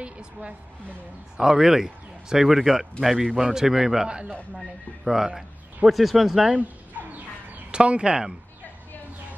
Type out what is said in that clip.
Is worth millions. Oh, really? Yeah. So he would have got maybe 1 or 2 million bucks. Quite a lot of money. Right. Yeah. What's this one's name? Tonkam.